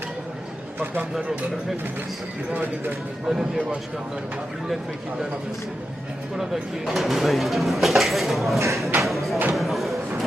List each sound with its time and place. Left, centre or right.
2.5 s speech: right
3.2 s speech: centre
6.3 s speech: centre
9.6 s a sound: centre